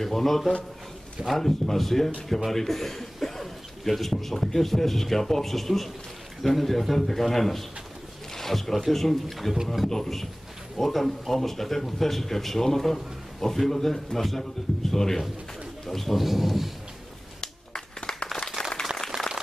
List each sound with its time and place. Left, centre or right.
0.0 s a man's voice: centre
2.5 s a sound: centre
3.9 s a man's voice: centre
16.2 s a man's voice: centre
17.4 s a sound: left
19.1 s applause: right